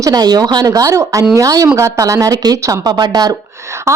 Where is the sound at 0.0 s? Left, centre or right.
Right.